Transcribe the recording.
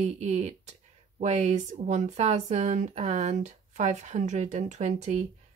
It weighs 1,520